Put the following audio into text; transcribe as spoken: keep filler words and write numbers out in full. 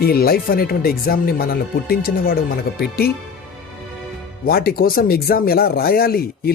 ఈ లైఫ్ అనేటువంటి ఎగ్జామ్ని మనల్ని పుట్టించిన వాడు మనకు పెట్టి, వాటి కోసం ఎగ్జామ్ ఎలా రాయాలి, ఈ.